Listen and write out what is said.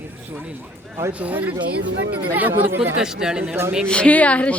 ಆಯ್ತು, ಈಗ ಅವರು ನಂಗೆ ಹುಡುಕೋದು ಕಷ್ಟ ಹೇಳಿ ನಂಗೆ. ಯಾರು?